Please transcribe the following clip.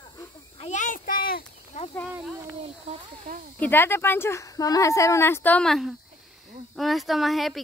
Allá está la serie del 4K. Quítate, Pancho. Vamos a hacer unas tomas. Unas tomas épicas.